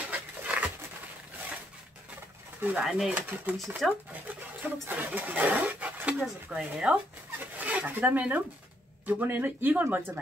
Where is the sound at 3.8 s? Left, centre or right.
Centre.